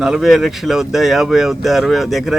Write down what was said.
40 లక్షలు అవుద్దా, 50 అవుద్దా, 60 అవుద్దా, ఎకరా.